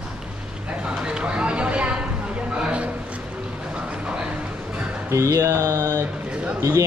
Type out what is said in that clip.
Ngồi vô đi anh, ngồi vô. Chị Giang.